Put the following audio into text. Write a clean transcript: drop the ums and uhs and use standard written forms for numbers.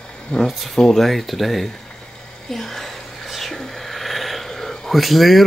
Well, it's a full day today. Yeah, it's true. With little.